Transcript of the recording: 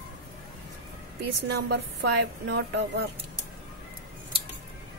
Piece number 5 not over.